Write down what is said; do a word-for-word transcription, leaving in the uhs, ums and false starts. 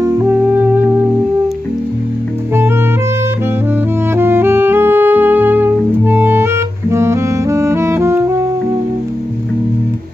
(no speech)